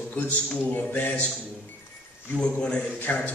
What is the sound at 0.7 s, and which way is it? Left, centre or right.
Speech, left.